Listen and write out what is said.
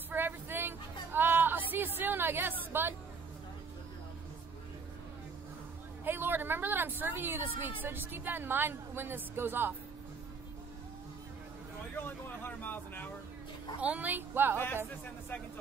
For everything. I'll see you soon, I guess, bud. Hey, Lord, remember that I'm serving you this week, so just keep that in mind when this goes off. Well, you're only going 100 miles an hour. Only? Wow, okay. Fastest and the second to